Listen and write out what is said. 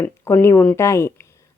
కొన్ని ఉంటాయి.